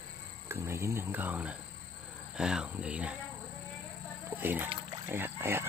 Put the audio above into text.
Cần này dính những con nè. Thấy không? Đi nè. Đi nè.